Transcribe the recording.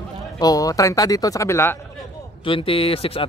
Oo, 30 dito sa kabila. 26 at.